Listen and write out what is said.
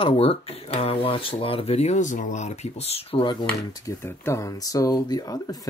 Lot of work. I watched a lot of videos and a lot of people struggling to get that done. So the other thing.